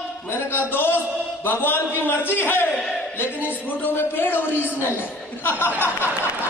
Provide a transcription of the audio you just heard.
मैंने कहा दोस्त भगवान की मर्जी है, लेकिन इस फोटो में पेड़ ओरिजिनल है।